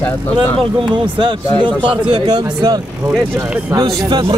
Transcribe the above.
ولا المرقوم هو ساك شنو البارتي كان ساك. لو شفات.